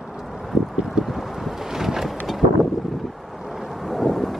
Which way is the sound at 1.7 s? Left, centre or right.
Centre.